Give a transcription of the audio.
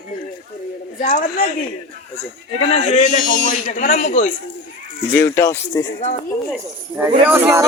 যাওয়ার নাকি? এখানে দেখো, তোমার আম্মু কই? ভিউটা অস্থির।